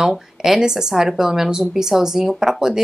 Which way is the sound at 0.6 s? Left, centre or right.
Centre.